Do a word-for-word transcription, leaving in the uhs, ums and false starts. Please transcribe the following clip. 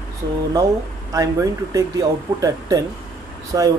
So now I am going to take the output at ten. So I would